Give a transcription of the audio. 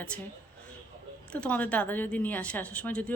আছে। তো তোমাদের দাদা যদি নিয়ে আসে আসার সময়, যদি।